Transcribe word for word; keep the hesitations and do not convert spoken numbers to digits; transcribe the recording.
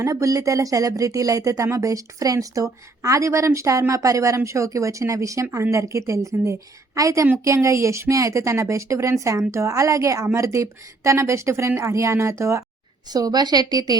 మన బుల్లితెర సెలబ్రిటీలు అయితే తమ బెస్ట్ ఫ్రెండ్స్తో ఆదివారం స్టార్ మా పరివారం షోకి వచ్చిన విషయం అందరికీ తెలిసిందే. అయితే ముఖ్యంగా యష్మి అయితే తన బెస్ట్ ఫ్రెండ్ శామ్తో, అలాగే అమర్దీప్ తన బెస్ట్ ఫ్రెండ్ హర్యానాతో, శోభా శెట్టి.